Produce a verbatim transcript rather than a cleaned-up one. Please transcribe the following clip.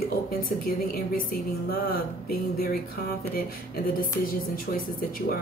Open to giving and receiving love, being very confident in the decisions and choices that you are.